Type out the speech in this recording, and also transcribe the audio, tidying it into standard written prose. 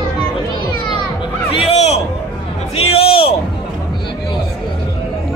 Zio! Zio!